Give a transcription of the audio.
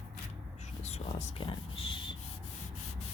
Şurada su az gelmiş.